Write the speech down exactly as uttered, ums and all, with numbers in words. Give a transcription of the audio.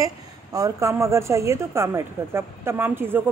और कम अगर चाहिए तो कम ऐड कर। अब तमाम चीज़ों को।